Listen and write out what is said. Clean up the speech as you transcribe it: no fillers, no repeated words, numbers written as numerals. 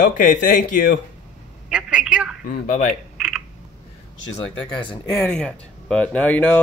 Okay, thank you. Yep, thank you. Bye-bye. She's like, that guy's an idiot. But now you know.